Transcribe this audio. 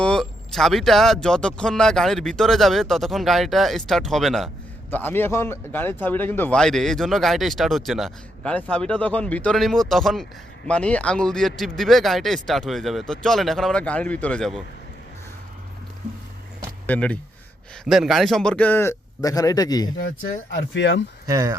তো চাবিটা যতক্ষণ না গাড়ির ভিতরে যাবে ততক্ষণ গাড়িটা স্টার্ট হবে না। তো আমি এখন গাড়ির চাবিটা কিন্তু বাইরে, এই জন্য গাড়িটা স্টার্ট হচ্ছে না। গাড়ির চাবিটা যখন ভিতরে নিব তখন মানে আঙুল দিয়ে টিপ দিবে, গাড়িটা স্টার্ট হয়ে যাবে। তো চলেন এখন আমরা গাড়ির ভিতরে যাব। রেডি? দেন গাড়ি সম্পর্কে দেখান, এটা কি? এটা হচ্ছে আরপিএম। হ্যাঁ।